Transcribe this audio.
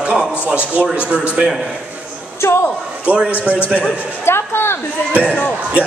Com/GloriousBirdsBand. Joel. Glorious Birds Band. .com. Band. Yeah.